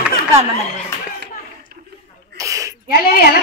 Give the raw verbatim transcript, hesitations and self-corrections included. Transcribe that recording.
ಎಲ್ಲಿ ಎಲ್ಲ.